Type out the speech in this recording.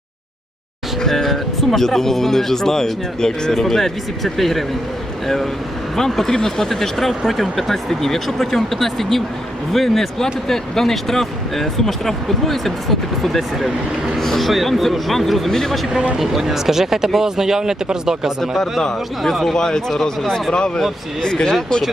Я думав, Сума штрафу за дане вони вже знають, правопорушення як це робити. складає 255 гривень. Вам потрібно сплатити штраф протягом 15 днів. Якщо протягом 15 днів ви не сплатите даний штраф, сума штрафу подвоїться, буде складати 510 гривень. Що я порушив? Вам зрозумілі ваші права? Скажи, хай тебе ознайомлять тепер з доказами. А тепер да, відбувається розгляд справи. Хлопці, я Скажіть, хочу.